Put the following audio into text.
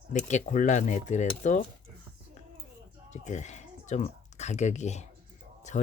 몇 개 골라내더라도 이렇게 좀 가격이.